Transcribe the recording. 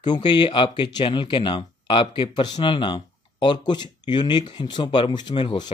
क्योंकि ये आपके चैनल के नाम, आपके पर्सनल नाम और कुछ यूनिक हिस्सों पर मुश्तमिल हो सकता।